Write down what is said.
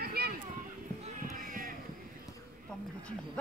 Fammi deciso.